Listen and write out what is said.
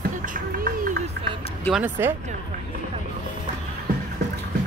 The trees. Do you want to sit? No.